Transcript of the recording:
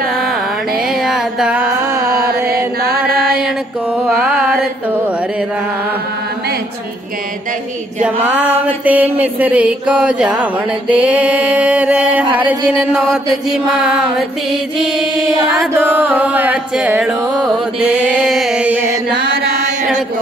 राणे आधार नारायण को आर तो हरे राम। छीके दही जमावती मिश्री को जावण दे रे, हर जिन नोत जिमावती जी आदो अचलो दे। नारायण।